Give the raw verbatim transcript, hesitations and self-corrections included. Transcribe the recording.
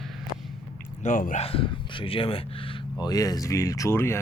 Dobra, przejdziemy. O, jest wilczur.